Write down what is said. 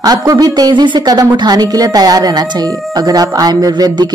आपको भी तेजी से कदम उठाने के लिए तैयार रहना चाहिए। अगर आप आय में वृद्धि के